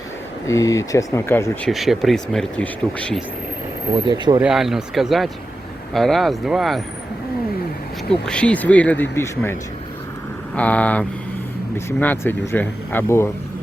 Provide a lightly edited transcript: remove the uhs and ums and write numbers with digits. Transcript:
І, чесно кажучи, ще при смерті штук 6. От якщо реально сказати, раз, два, ну, штук 6 виглядить більш-менш. А 18 вже або.